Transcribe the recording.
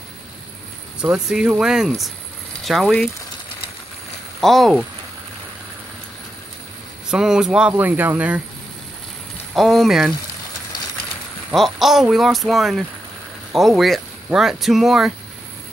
So let's see who wins. Shall we? Oh! Someone was wobbling down there. Oh, man. Oh, we lost one. Oh, we're at two more.